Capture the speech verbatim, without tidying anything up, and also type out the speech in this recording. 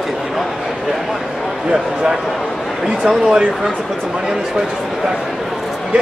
You know? Yeah. Yeah, exactly. Are you telling a lot of your friends to put some money on this fight just for the fact you get